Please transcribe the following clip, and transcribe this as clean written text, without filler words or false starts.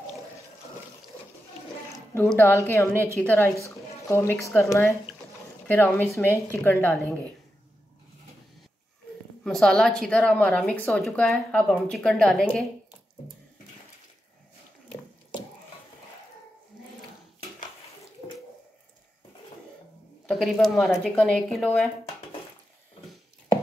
दूध डाल के हमने अच्छी तरह इसको मिक्स करना है, फिर हम इसमें चिकन डालेंगे। मसाला अच्छी तरह हमारा मिक्स हो चुका है। अब हम चिकन डालेंगे। तकरीबन हमारा चिकन 1 किलो है।